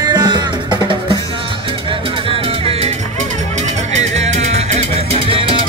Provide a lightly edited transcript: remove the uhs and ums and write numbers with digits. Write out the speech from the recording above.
(no speech)